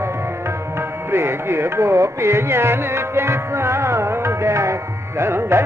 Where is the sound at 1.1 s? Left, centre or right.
Right.